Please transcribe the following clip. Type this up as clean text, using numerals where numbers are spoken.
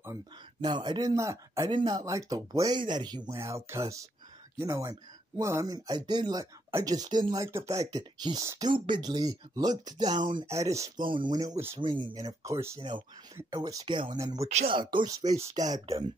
Now I did not like the way that he went out, 'cause, you know, I just didn't like the fact that he stupidly looked down at his phone when it was ringing, and of course, you know, it was Gale, and then wacha, Ghostface stabbed him.